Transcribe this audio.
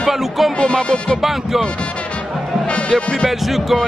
Lukombo Maboko Bank depuis Belgique.